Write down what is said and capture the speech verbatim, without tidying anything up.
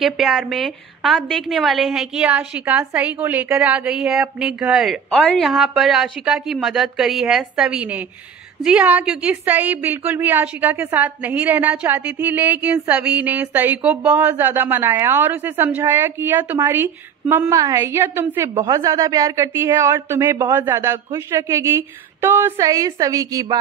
के प्यार में आप देखने वाले हैं कि आशिका सई को लेकर आ गई है अपने घर और यहाँ पर आशिका की मदद करी है सवी ने। जी हाँ, क्योंकि सई बिल्कुल भी आशिका के साथ नहीं रहना चाहती थी, लेकिन सवी ने सई को बहुत ज़्यादा मनाया और उसे समझाया कि यह तुम्हारी मम्मा है, यह तुमसे बहुत ज़्यादा प्यार करती है और तुम्हें बहुत ज़्यादा खुश रखेगी। तो सई सवी की बात।